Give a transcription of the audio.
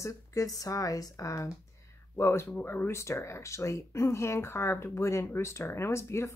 It's a good size. Well, it was a rooster, actually, hand-carved wooden rooster, and it was beautiful.